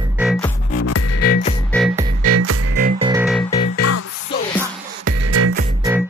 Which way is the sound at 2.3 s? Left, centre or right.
Right.